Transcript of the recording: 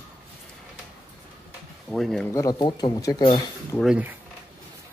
Cấu hình này rất là tốt cho một chiếc Touring.